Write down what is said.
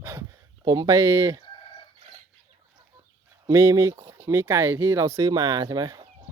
ผมไป มีไก่ที่เราซื้อมาใช่ไหม